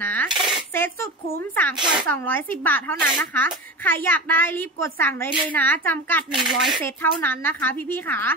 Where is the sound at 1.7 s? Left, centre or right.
Centre.